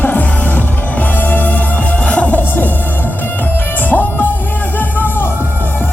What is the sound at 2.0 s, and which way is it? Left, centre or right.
Music, left.